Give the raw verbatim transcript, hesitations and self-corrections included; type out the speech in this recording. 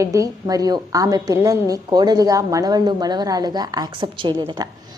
రెడ్డి మరియు ఆమె పిల్లల్ని కోడలిగా, మనవళ్ళు మనవరాలుగా యాక్సెప్ట్ చేయలేదట.